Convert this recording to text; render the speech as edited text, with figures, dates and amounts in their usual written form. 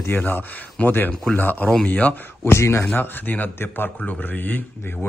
ديالها moderne كلها رومية. وجينا هنا خدينا ال départ كله بال rayé اللي هو.